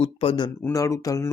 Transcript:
ઉત્પાદન ઉનાળુ તલનું.